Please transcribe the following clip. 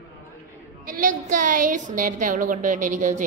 Hello guys, നേരത്തെ അവൾ കൊണ്ടുപോയിട്ട് എനിക്കത്.